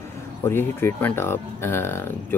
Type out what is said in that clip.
और यही ट्रीटमेंट आप जो